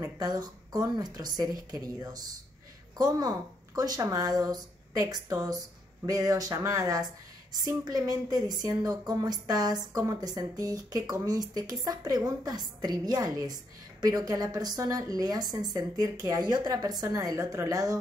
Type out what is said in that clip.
Conectados con nuestros seres queridos. ¿Cómo? Con llamados, textos, videollamadas, simplemente diciendo cómo estás, cómo te sentís, qué comiste, quizás preguntas triviales, pero que a la persona le hacen sentir que hay otra persona del otro lado.